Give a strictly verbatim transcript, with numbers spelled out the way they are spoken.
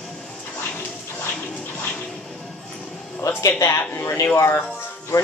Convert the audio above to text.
Let's get that and renew our...